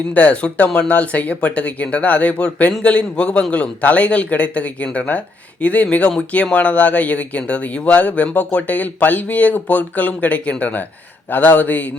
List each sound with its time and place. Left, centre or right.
0.1 s a man's voice: left